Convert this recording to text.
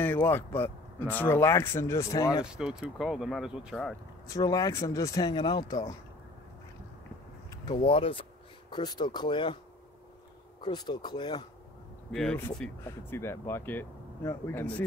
Any luck, but it's relaxing just hanging. The water's still too cold. I might as well try. It's relaxing just hanging out though. The water's crystal clear. Crystal clear. Yeah, I can see that bucket. Yeah, we can see.